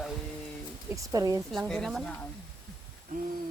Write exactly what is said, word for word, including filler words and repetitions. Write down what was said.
Ay, Experience lang din naman. Nga ay. Mm.